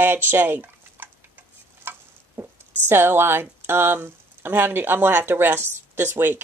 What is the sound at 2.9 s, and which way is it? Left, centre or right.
Speech, right.